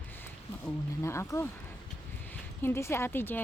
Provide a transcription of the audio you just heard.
Mauna na ako. Hindi si Ate Jen.